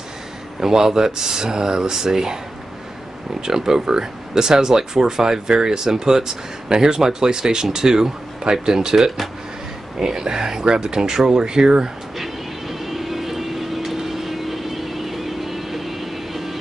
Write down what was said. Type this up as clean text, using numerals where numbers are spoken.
And while that's, let's see, let me jump over. This has like 4 or 5 various inputs. Now here's my PlayStation 2 piped into it. And grab the controller here.